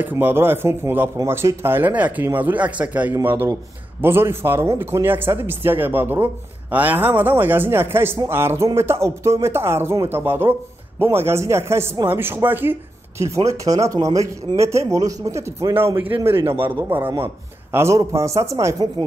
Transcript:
Бардоро, iPhone 15 Pro Max Таиланд 1,5 ҳазори акция каги, бардоро. Бозори Фаровон, дукони 121, бардоро. Ҳамада магазини Акай Симон арзон мета, оптовый мета, арзон мета, бардоро. Бо магазини Акай Симон ҳамиш хуба, ки телефони кӯнатона метем, болош мета, телефони нав мегирен, мерена, бардоро. Бараман 1500 сум iPhone.